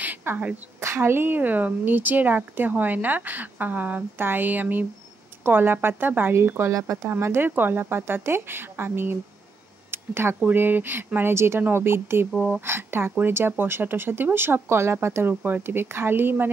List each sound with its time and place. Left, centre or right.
0.0 s a sound: right
0.7 s speech: right
6.3 s speech: right
6.7 s speech: right
7.1 s speech: right
12.4 s speech: right
12.6 s speech: right